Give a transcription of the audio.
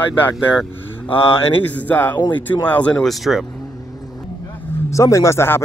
Back there, and he's only 2 miles into his trip. Something must have happened.